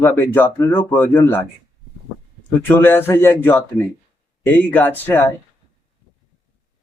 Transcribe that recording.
যত্নেরও প্রয়োজন লাগে। তো চলে আসা যাক যত্নে। এই গাছটায়।